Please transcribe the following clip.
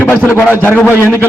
పరిస్థితులు కూడా జరగబోయే ఎన్నికలు.